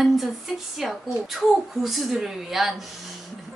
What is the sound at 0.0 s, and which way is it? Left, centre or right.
A woman's voice, centre.